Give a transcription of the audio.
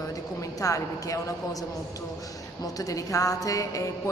Di commentare perché è una cosa molto, molto delicata e poi.